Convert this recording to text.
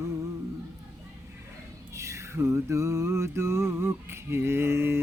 শুধু দুঃখের।